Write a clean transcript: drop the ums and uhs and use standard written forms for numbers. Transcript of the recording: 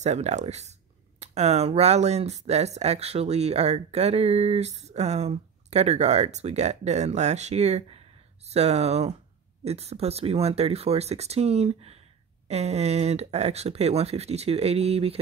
$7. Rollins, that's actually our gutters, gutter guards we got done last year. So it's supposed to be $134.16, and I actually paid $152.80 because